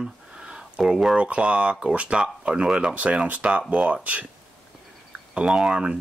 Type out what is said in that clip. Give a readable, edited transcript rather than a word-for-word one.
or world clock or stop, or no, I don't say it on stopwatch, alarm and